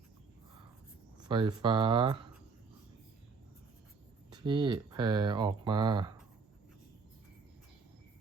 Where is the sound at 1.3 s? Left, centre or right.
Centre.